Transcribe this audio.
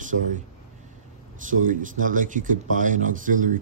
Sorry. So it's not like you could buy an auxiliary.